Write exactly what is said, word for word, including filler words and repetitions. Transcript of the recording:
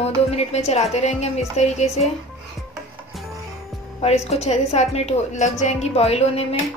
दो दो मिनट में चलाते रहेंगे हम इस तरीके से, और इसको छः से सात मिनट लग जाएंगी बॉईल होने में।